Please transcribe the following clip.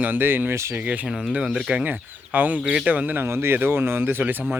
வந்து இன்வெஸ்டிகேஷன் வந்து வந்திருக்காங்க. அவங்கக்கிட்ட வந்து நாங்கள் வந்து ஏதோ ஒன்று வந்து சொல்லி சமாளி.